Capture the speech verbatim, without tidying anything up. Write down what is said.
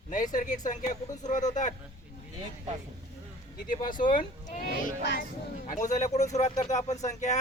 नैसर्गिक संख्या कुठून सुरुवात होतात? एक पासून. किती पासून? मोजायला कुठून सुरुवात करतो आपण संख्या?